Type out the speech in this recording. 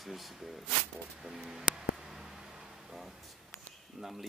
This is the important part. 65.